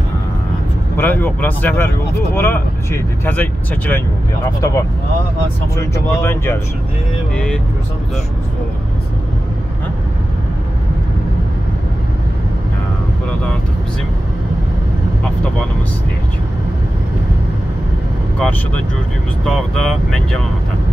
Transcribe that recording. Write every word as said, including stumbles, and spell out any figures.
Bura yox, burası Zəfər yoludur. Ora şeydir, təzə çəkilən yoldur, yəni avtoban. Ha, ha, Çünki buradan gəlir. E, görsən bu da. Hə? Hə, burada artıq bizim avtobanımız deyək. Qarşıda gördüyümüz dağ da Məngəlan Ata.